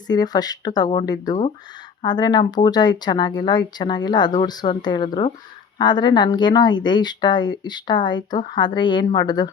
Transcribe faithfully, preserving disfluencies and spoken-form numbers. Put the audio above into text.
ಸೀರೆ ಫಸ್ಟು ತಗೊಂಡಿದ್ದು. ಆದರೆ ನಮ್ಮ ಪೂಜಾ ಇದು ಚೆನ್ನಾಗಿಲ್ಲ, ಇದು ಚೆನ್ನಾಗಿಲ್ಲ, ಅದು ಉಡಿಸು ಅಂತ ಹೇಳಿದ್ರು. ಆದರೆ ನನಗೇನೋ ಇದೇ ಇಷ್ಟ ಇಷ್ಟ ಆಯಿತು. ಆದರೆ ಏನು ಮಾಡೋದು.